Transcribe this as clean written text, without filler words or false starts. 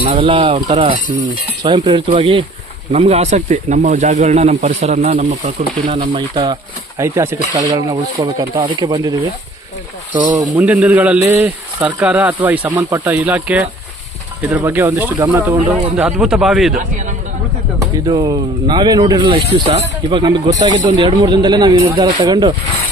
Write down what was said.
ನಾವೆಲ್ಲ ಒಂಥರ ಸ್ವಯಂ ಪ್ರೇರಿತವಾಗಿ ನಮ್ಗೆ ಆಸಕ್ತಿ, ನಮ್ಮ ಜಾಗಗಳನ್ನ, ನಮ್ಮ ಪರಿಸರನ, ನಮ್ಮ ಪ್ರಕೃತಿನ, ನಮ್ಮ ಈ ಥರ ಐತಿಹಾಸಿಕ ಸ್ಥಳಗಳನ್ನ ಉಳಿಸ್ಕೋಬೇಕಂತ ಅದಕ್ಕೆ ಬಂದಿದ್ದೀವಿ. ಸೊ ಮುಂದಿನ ದಿನಗಳಲ್ಲಿ ಸರ್ಕಾರ ಅಥವಾ ಈ ಸಂಬಂಧಪಟ್ಟ ಇಲಾಖೆ ಇದ್ರ ಬಗ್ಗೆ ಒಂದಿಷ್ಟು ಗಮನ ತಗೊಂಡು, ಒಂದು ಅದ್ಭುತ ಬಾವಿ ಇದು. ಇದು ನಾವೇ ನೋಡಿರಲಿಲ್ಲ ಇಷ್ಟು ದಿವಸ. ಇವಾಗ ನಮಗೆ ಗೊತ್ತಾಗಿದ್ದು ಒಂದು 2-3 ದಿನದಲ್ಲೇ ನಾವು ಈ ನಿರ್ಧಾರ ತಗೊಂಡು.